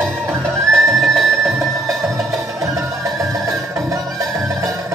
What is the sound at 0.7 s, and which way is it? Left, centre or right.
Music, centre.